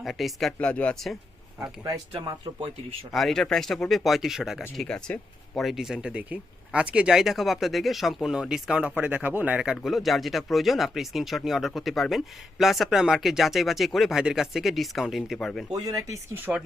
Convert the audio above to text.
একটা skirt palazzo আছে। আর প্রাইসটা মাত্র 3500। আর এটার প্রাইসটা পড়বে 3500 টাকা। ঠিক আছে, পরের ডিজাইনটা দেখি। আজকে যাই দেখাবো আপনাদেরকে সম্পূর্ণ ডিসকাউন্ট অফারে দেখাবো নায়রা কাটগুলো। যার যেটা প্রয়োজন আপনি স্ক্রিনশট নিয়ে অর্ডার করতে পারবেন, প্লাস আপনারা মার্কেট যাচাই বাছাই করে ভাইদের কাছ থেকে ডিসকাউন্ট নিতে পারবেন। প্রয়োজন একটা স্ক্রিনশট।